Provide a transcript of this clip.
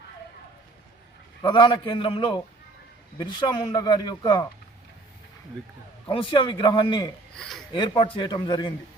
ప్రధాన కేంద్రంలో బిర్సా ముండా గారి యొక్క కాంస్య విగ్రహాన్ని ఏర్పాటు చేయటం జరిగింది.